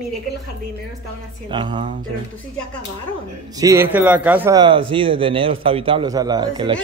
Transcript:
Miré que los jardineros estaban haciendo, pero entonces ya acabaron. Sí, es que la casa, sí, desde enero está habitable, o sea, que la